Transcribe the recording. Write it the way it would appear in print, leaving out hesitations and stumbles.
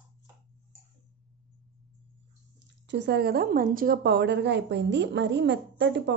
చూసారు కదా, మంచిగా పౌడర్గా అయిపోయింది. మరీ మెత్తటి